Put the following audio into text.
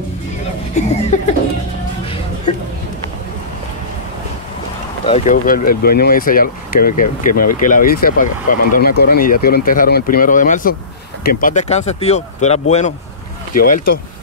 Ay, que el dueño me dice ya que le avise para mandar una corona y ya tío lo enterraron el 1 de marzo. Que en paz descanses, tío. Tú eras bueno. Tío Berto.